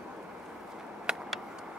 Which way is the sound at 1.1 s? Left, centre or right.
Centre.